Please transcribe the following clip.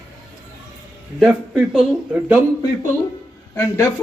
Deaf people, dumb people and deaf.